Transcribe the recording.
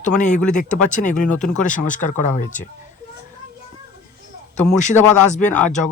বর্তমানে এগুলি দেখতে পাচ্ছেন, এগুলি নতুন করে সংস্কার করা হয়েছে। তো মুর্শিদাবাদ আসবেন আর।